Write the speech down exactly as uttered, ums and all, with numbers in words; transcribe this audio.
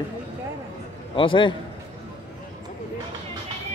Oh, sí.